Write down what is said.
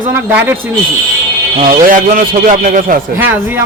Direct চিনিছি। হ্যাঁ, ওই একজনের ছবি আপনার কাছে আছে? হ্যাঁ জি।